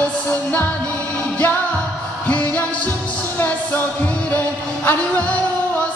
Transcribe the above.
뜻은 아니야. 그냥 심심해서 그래. 아니 외로워서.